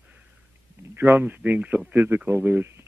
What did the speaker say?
Drums being so physical, there's